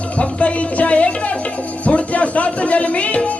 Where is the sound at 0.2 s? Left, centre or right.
Left.